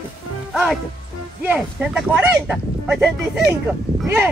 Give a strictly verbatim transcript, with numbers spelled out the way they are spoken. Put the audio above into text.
ocho, diez, ciento cuarenta, ochenta y cinco, diez.